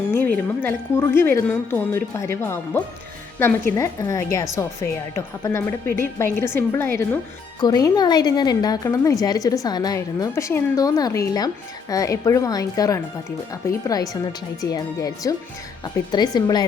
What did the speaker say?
പൊങ്ങി വരുമ്പം നല്ല കുറുകി വരുന്നതെന്ന് തോന്നുന്നൊരു പരുവാകുമ്പോൾ നമുക്കിന്ന് ഗ്യാസ് ഓഫ് ചെയ്യാം കേട്ടോ. അപ്പം നമ്മുടെ പിടി ഭയങ്കര സിമ്പിളായിരുന്നു. കുറേ നാളായിട്ട് ഞാൻ ഉണ്ടാക്കണമെന്ന് വിചാരിച്ചൊരു സാധനമായിരുന്നു. പക്ഷേ എന്തോന്നറിയില്ല, എപ്പോഴും വാങ്ങിക്കാറാണ് പതിവ്. അപ്പോൾ ഈ പ്രാവശ്യം ഒന്ന് ട്രൈ ചെയ്യാമെന്ന് വിചാരിച്ചു. അപ്പോൾ ഇത്രയും സിമ്പിളായിരുന്നു.